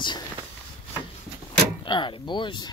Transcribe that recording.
Alrighty, boys.